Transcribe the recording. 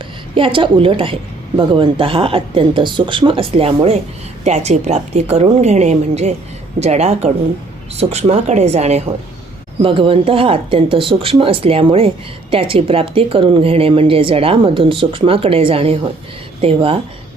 याच्या उलट आहे. भगवंत हा अत्यंत सूक्ष्म असल्यामुळे त्याची प्राप्ती करून घेणे म्हणजे जडाकडून सूक्ष्माकडे जाणे होय. भगवंत हा अत्यंत सूक्ष्म असल्यामुळे त्याची प्राप्ती करून घेणे म्हणजे जडामधून सूक्ष्माकडे जाणे होय. तेव्हा.